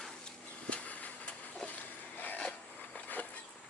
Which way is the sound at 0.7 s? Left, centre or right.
Left.